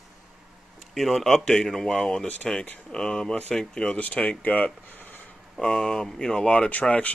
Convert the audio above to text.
You know, an update in a while on this tank. I think, you know, this tank got, you know, a lot of traction.